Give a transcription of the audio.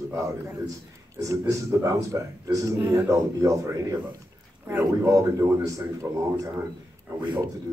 About it. This is the bounce back. This isn't the end all and be all for any of us. You know, we've all been doing this thing for a long time, and we hope to do